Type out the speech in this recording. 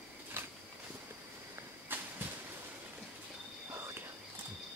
Oh, regardez.